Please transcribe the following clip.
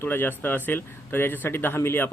थोडा जास्त असेल तर याच्यासाठी 10 मिली आपण.